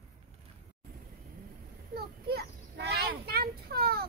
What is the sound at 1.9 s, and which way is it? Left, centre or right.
Children playing, right.